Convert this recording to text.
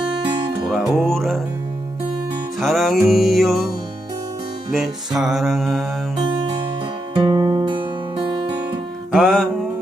돌아오라 사랑이여 내 사랑아. 아.